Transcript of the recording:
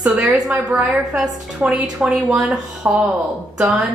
So there is my BreyerFest 2021 haul done.